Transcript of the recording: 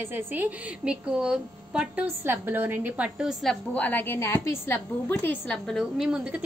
చేసేసి మీకు పట్టు స్లబ్లోనండి, పట్టు స్లబ్బు అలాగే నాపీ స్లబ్బు, బుటీ స్లబ్బులు మీ ముందుకు.